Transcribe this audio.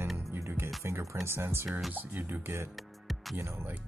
You do get fingerprint sensors. You do get, you know, like